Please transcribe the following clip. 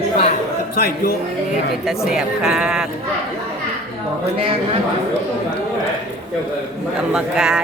กับซอยจุ เป็นตาแซ่บค่ะ กรรมการ